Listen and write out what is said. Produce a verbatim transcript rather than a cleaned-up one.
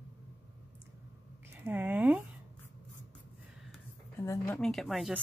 Okay. And then let me get my just